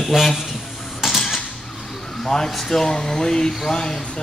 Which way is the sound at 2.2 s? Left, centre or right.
Centre.